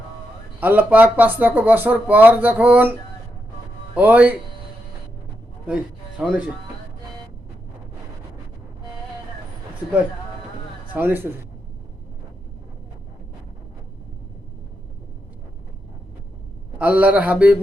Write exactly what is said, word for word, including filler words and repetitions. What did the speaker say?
আল্লাহ পাক পাঁচ লক্ষ বছর পর যখন ওই এই সাউন্ড এসে ভাই সাউন্ড এসেছে, আল্লাহর হাবিব।